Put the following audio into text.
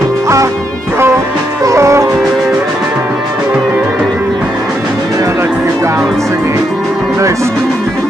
Ah, oh, oh. Yeah, I'd like to get down and sing a nice.